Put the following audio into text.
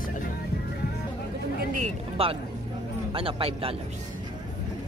Ano? Cotton candy bag. Ano, $5.